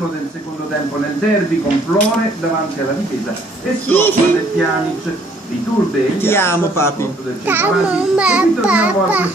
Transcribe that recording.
Del secondo tempo nel derby con Flore davanti alla difesa e Strootman e Pjanic. Iturbe e Ti amo, papi. Del centravanti. E qui torniamo al